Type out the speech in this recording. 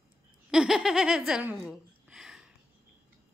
잘 먹어.